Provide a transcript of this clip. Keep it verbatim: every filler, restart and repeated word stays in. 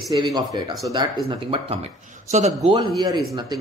Saving of data. So that is nothing but commit. So the goal here is nothing.